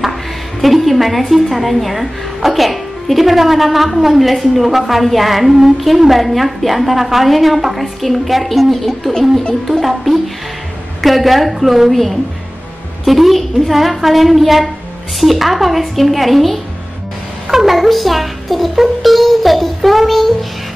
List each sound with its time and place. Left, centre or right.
0.6 s a woman's voice: centre